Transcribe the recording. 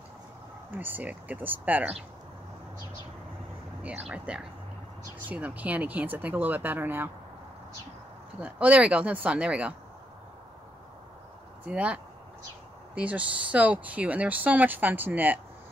Let me see if I can get this better. Yeah, right there. See them candy canes, I think, a little bit better now. Oh, there we go. The sun. There we go. See that? These are so cute, and they're so much fun to knit.